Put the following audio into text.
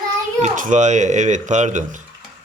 İtfaiye, evet, pardon.